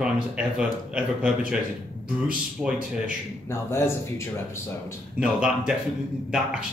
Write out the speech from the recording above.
Crimes ever perpetrated. Bruceploitation. Now there's a future episode. No, that definitely, that actually.